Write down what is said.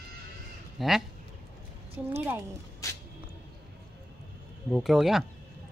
हैं? छिल नहीं रहा ये। भूखे हो गया?